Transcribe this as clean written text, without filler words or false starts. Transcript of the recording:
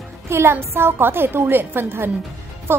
thì làm sao có thể tu luyện phân thần? Phương.